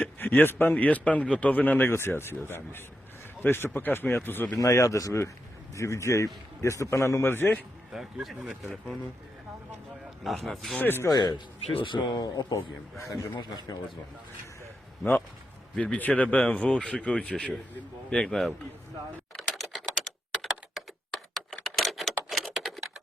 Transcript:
Jest pan gotowy na negocjacje oczywiście. To jeszcze pokażmy, ja tu zrobię najadę, żeby gdzie widzieli. Jest tu pana numer gdzieś? Tak, jest numer telefonu. Można dzwonić. Wszystko jest. Wszystko opowiem, także można śmiało dzwonić. No, wielbiciele BMW, szykujcie się. Piękne auto.